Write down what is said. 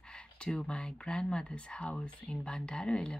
to my grandmother's house in Bandarawela.